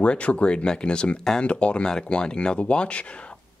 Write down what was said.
Retrograde mechanism and automatic winding. Now the watch